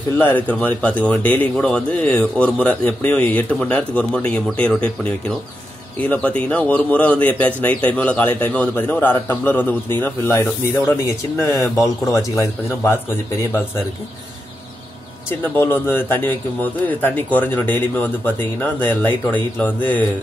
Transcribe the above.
ஃபில்லாக இருக்கிற மாதிரி பார்த்துக்கோங்க. டெய்லியும் கூட வந்து ஒரு முறை எப்படியும் 8 மணி நேரத்துக்கு ஒரு முறை நீங்கள் முட்டையை ரொட்டேட் பண்ணி வைக்கணும். இதில் பார்த்தீங்கன்னா ஒரு முறை வந்து எப்பயாச்சும் நைட் டைமோ இல்லை காலை டைமோ வந்து பார்த்தீங்கன்னா ஒரு அரை டம்ளர் வந்து ஊற்றுனீங்கன்னா ஃபில் ஆகிடும். இதை விட நீங்கள் சின்ன பவுல் கூட வச்சுக்கலாம். இது பார்த்தீங்கன்னா பாக்ஸ் கொஞ்சம் பெரிய பாக்ஸாக இருக்குது. சின்ன பவுல் வந்து தண்ணி வைக்கும் போது தண்ணி குறைஞ்சிடும். டெய்லியுமே வந்து பார்த்தீங்கன்னா அந்த லைட்டோட ஹீட்டில் வந்து.